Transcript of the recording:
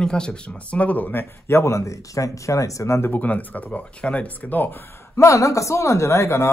に解釈してます。そんなことをね、野暮なんで聞かないですよ。なんで僕なんですかとかは聞かないですけど、まあなんかそうなんじゃないかな。